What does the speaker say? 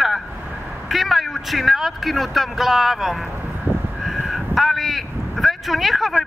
Kimajući neotkinutom glavom. Ali već u njihovoj